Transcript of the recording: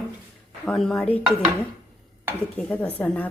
On ಮಾಡಿ ಇಟ್ಟಿದ್ದೀನಿ. ಇದಕ್ಕೀಗ ದೋಸೆಯನ್ನು.